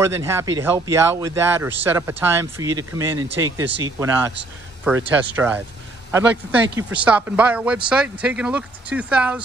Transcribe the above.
More than happy to help you out with that or set up a time for you to come in and take this Equinox for a test drive. I'd like to thank you for stopping by our website and taking a look at the 2000.